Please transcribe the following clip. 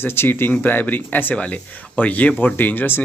Cheating, bribery ऐसे वाले। और ये बहुत डेंजरस।